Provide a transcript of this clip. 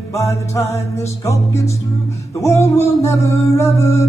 By the time this cult gets through, the world will never ever.